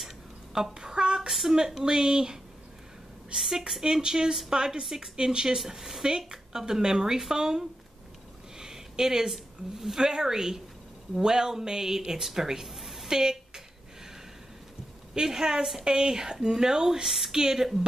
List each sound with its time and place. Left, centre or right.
0.7 s a sound: right
1.9 s speech: right
3.3 s speech: centre
3.8 s speech: right
4.8 s speech: centre
5.1 s speech: right
5.7 s a woman's voice: centre
6.0 s speech: right
12.7 s a sound: centre
13.1 s speech: right
15.2 s speech: centre